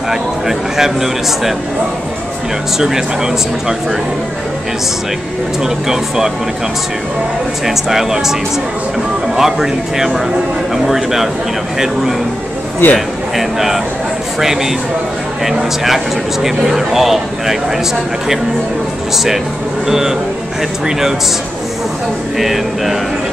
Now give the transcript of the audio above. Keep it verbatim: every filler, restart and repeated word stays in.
I, I, I have noticed that, you know, serving as my own cinematographer is like a total go fuck when it comes to intense dialogue scenes. I'm, I'm operating the camera. I'm worried about, you know, headroom, Yeah. and, and, uh, and framing, and these actors are just giving me their all, and I, I just I can't remember what I just said. Uh, I had three notes, and uh,